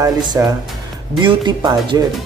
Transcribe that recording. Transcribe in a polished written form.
Sa beauty pageant.